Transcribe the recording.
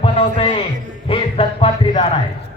बनवतंय हे सत्पात्री दान आहे.